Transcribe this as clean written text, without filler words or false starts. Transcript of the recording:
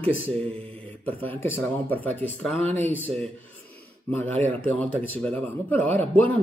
Anche se eravamo perfetti estranei, se magari era la prima volta che ci vedevamo, però era buona.